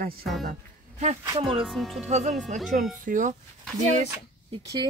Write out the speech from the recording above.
Aşağıdan. Heh, tam orasını tut. Hazır mısın? Açıyorum suyu. 1, 2.